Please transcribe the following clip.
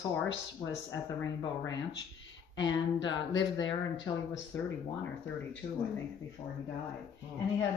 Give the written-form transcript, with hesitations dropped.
Horse was at the Rainbow Ranch and lived there until he was 31 or 32, I think, before he died. And he had